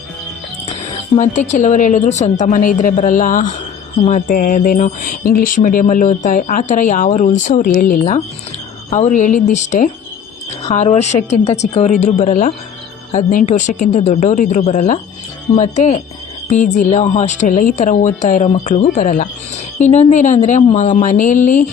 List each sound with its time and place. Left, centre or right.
0.7 s speech: left